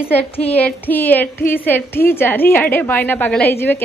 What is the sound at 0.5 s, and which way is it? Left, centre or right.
A woman's voice, centre.